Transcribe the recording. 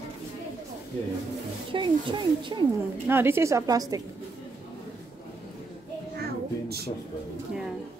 Yeah. Ching, ching, ching. No, this is a plastic. European crossbow. Yeah.